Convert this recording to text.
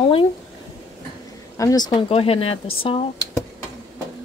I'm just going to go ahead and add the salt.